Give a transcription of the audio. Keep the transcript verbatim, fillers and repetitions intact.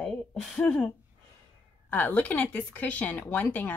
Right? Uh, looking at this cushion, one thing I